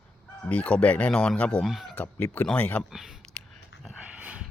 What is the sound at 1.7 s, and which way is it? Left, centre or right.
Speech, centre.